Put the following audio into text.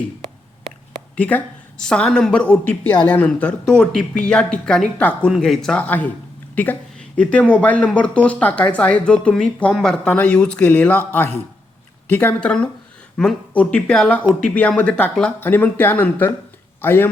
ठीक आहे. 6 number OTP आल्यानंतर तो OTP या ठिकाणी टाकून घ्यायचा आहे. ठीक आहे. इथे मोबाईल नंबर तोच टाकायचा आहे जो तुम्ही फॉर्म भरताना यूज केलेला आहे. ठीक आहे मित्रांनो. मग OTP आला, OTP यामध्ये टाकला आणि मग त्यानंतर I am.